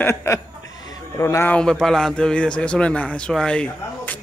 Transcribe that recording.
Pero nada, hombre, para adelante, olvídese que eso no es nada, eso ahí.